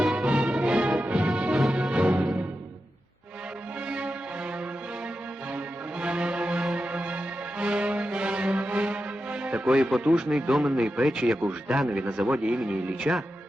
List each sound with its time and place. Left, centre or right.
0.0 s music: centre
3.8 s music: right
5.5 s music: right
10.2 s speech: centre
10.8 s speech: centre
12.3 s speech: right